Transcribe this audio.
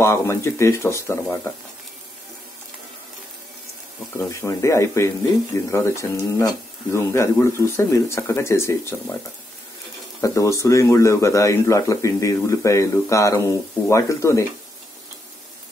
బాగా మంచి టేస్ట్ వస్తుంది అనమాట. ఒక్క నిమిషం అండి, అయిపోయింది. దీని తర్వాత చిన్న ఇది ఉంది, అది కూడా చూస్తే మీరు చక్కగా చేసేయచ్చు అనమాట. పెద్ద వస్తువులు ఏం కూడా లేవు కదా ఇంట్లో, అట్ల పిండి, ఉల్లిపాయలు, కారం, ఉప్పు వాటితోనే.